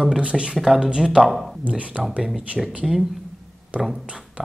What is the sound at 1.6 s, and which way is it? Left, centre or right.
Speech, right.